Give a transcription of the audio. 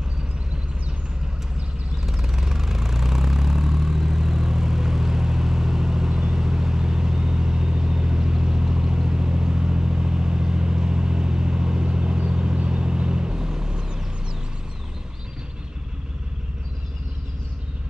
(no speech)